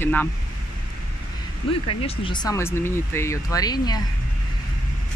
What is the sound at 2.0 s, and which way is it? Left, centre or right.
Speech, centre.